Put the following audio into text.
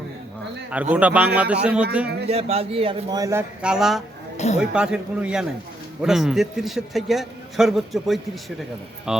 আর গোটা বাংলাদেশের মধ্যে ধুলে বালি আর ময়লা কালা, ওই পাটের কোনো ইয়া নাই। ওটা 3300 থেকে সর্বোচ্চ 3500 টাকা দাম।